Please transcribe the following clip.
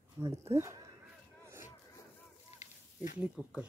அடுத்து இட்லி பூக்கள்.